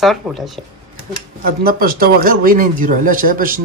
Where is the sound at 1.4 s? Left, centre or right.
Right.